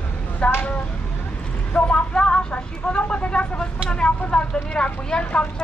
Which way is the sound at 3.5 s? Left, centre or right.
Left.